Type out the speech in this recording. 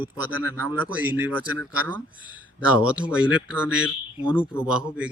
উৎপাদনের নাম লেখো, এই নির্বাচনের কারণ দাও, অথবা ইলেকট্রনের অনুপ্রবাহ বেগ।